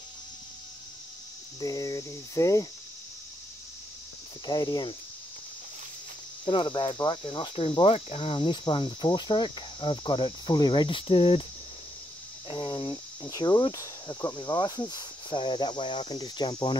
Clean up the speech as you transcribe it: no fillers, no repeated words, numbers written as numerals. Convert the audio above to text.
There it is there. It's a KTM. They're not a bad bike, they're an Austrian bike. This one's a four-stroke. I've got it fully registered and insured. I've got my license, so that way I can just jump on.